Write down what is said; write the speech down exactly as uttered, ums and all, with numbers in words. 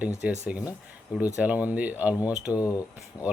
చేస్తే గిన ఇప్పుడు చాలామంది ఆల్మోస్ట్.